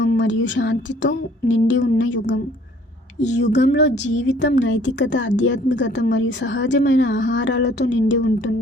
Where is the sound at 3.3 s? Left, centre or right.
Left.